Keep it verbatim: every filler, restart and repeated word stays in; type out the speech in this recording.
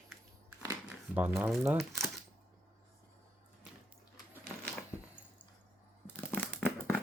Banalne.